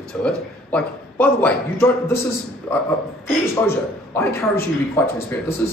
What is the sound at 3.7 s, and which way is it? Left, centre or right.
Speech, centre.